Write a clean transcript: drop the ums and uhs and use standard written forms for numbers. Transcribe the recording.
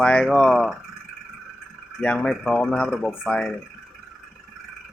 ฟก็ ยังไม่พร้อมนะครับ ระบบไฟเนี่ย